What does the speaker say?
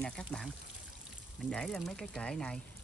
Nè các bạn, mình để lên mấy cái kệ này.